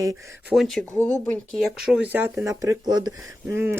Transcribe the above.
Фончик голубенький, якщо взяти, наприклад,